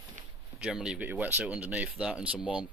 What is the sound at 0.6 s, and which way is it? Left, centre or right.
Speech, centre.